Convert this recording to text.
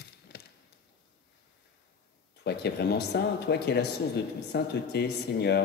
Toi qui es vraiment saint, toi qui es la source de toute sainteté, Seigneur,